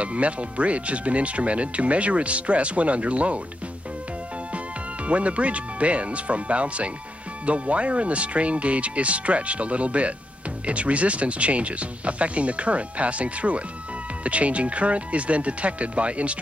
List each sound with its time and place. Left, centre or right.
0.0 s speech: right
5.0 s speech: right